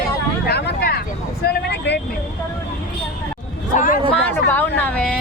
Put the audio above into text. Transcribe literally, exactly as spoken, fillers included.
అమ్మా, నువ్వు బాగున్నావే.